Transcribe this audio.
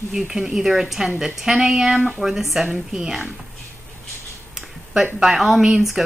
You can either attend the 10 a.m. or the 7 p.m. But by all means, go